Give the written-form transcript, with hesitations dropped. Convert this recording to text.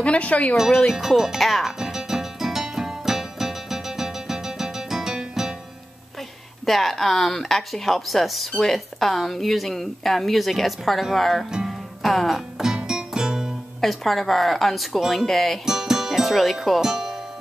We're going to show you a really cool app that actually helps us with using music as part of our unschooling day. It's really cool.